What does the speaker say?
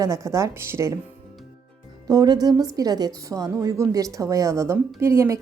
Kadar pişirelim. Doğradığımız bir adet soğanı uygun bir tavaya alalım. Bir yemek